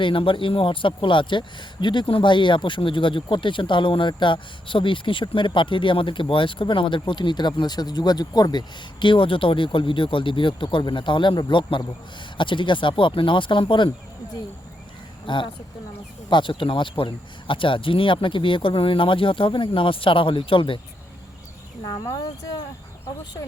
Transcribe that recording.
এই number imo WhatsApp খোলা আছে। যদি কোনো ভাই এই আপুর সঙ্গে যোগাযোগ করতে চান তাহলে ওনার একটা ছবি স্ক্রিনশট মেরে পাঠিয়ে দিয়ে আমাদেরকে ভয়েস করবেন, আমাদের প্রতিনিধিরা আপনাদের সাথে যোগাযোগ করবে। কেউ অযথা audio call video call দিয়ে বিরক্ত করবে না, তাহলে আমরা ব্লক মারবো। আচ্ছা ঠিক আছে আপু, আপনি নামাজ কালাম পড়েন? জি, আমি পাঁচ ওয়াক্ত নামাজ পড়ি। পাঁচ ওয়াক্ত নামাজ পড়েন। আচ্ছা, যিনি আপনাকে বিয়ে করবেন উনি নামাজি হতে হবে নাকি নামাজ ছাড়া হলেই চলবে? নামাজ অবশ্যই।